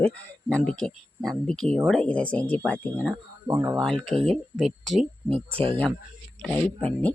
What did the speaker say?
நம்பிக்கை. நம்பிக்கையோடு இதை செஞ்சு பார்த்தீங்கன்னா உங்கள் வாழ்க்கையில் வெற்றி நிச்சயம். ட்ரை பண்ணி.